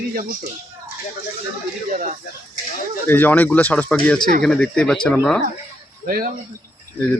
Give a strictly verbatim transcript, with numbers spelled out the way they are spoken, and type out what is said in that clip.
এই যে অনেকগুলো সারস পাখি আছে এখানে, দেখতেই পাচ্ছেন আপনারা। এই যে।